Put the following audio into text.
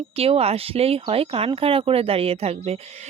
কেউ আসলেই হয় কান খাড়া করে দাঁড়িয়ে থাকবে।